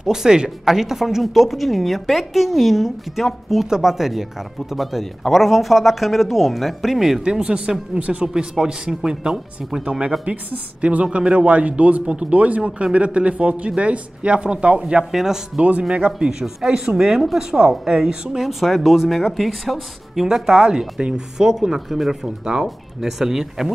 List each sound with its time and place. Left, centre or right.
0.0 s a woman's voice: centre
9.8 s speech: right
15.0 s a woman's voice: centre